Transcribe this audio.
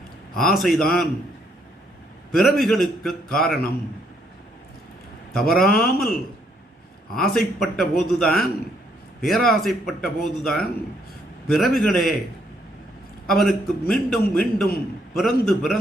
ஆசைதான் பிறவிகளுக்கு காரணம். தவறாமல் ஆசைப்பட்ட போதுதான், பேராசைப்பட்ட போதுதான் பிறவிகளே அவனுக்கு மீண்டும் மீண்டும் பிறந்து பிறந்து.